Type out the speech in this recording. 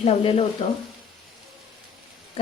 लावलेलं होतं.